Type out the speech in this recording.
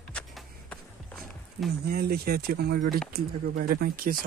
यहाँ लेखेको थियो अमरगढी किल्लाको बारेमा के छ।